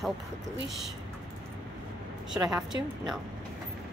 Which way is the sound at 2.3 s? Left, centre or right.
Centre.